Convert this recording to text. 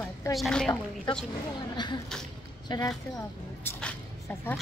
Tôi Sao mẹ movie tôi chỉ mua. Cho ra xưa. Sao sao.